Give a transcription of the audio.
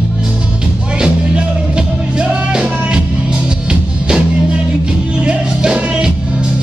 Why you should always close your eyes, acting like you feel just fine.